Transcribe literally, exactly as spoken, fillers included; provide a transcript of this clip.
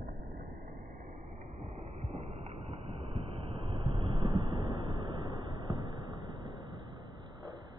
(no speech)